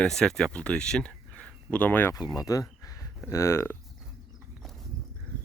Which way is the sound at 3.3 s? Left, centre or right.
Left.